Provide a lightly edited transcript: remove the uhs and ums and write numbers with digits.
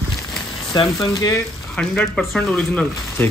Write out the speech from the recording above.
Samsung के 100% original.